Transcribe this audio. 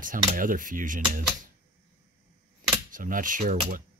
That's how my other Fusion is. So I'm not sure what